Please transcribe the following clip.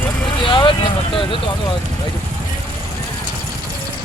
આવે જ ને, પણ તો જોતો.